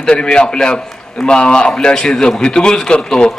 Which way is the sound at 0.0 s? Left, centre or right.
Left.